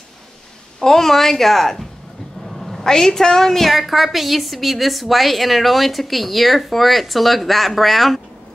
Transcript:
Oh my god. Are you telling me our carpet used to be this white and it only took a year for it to look that brown?